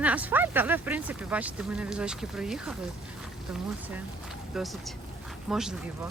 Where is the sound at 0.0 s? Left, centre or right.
Centre.